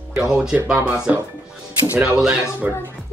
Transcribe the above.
The whole chip by myself. And I will last for.